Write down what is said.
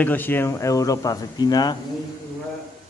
Czego się Europa wypina?